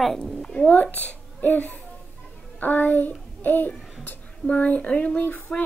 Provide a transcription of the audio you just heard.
What if I ate my only friend?